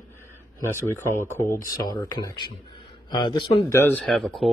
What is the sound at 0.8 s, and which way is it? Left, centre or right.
A man's voice, centre.